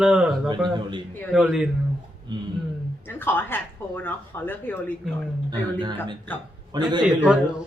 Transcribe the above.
อร์แล้วก็ เป็นเฮโรลิน เฮโรลิน อืม อืม งั้นขอแหกโพลเนาะขอเลือกเฮโรลินก่อน อืม เฮโรลินกับ ได้ไม่ติด กับ วันนี้ก็ยังไม่รู้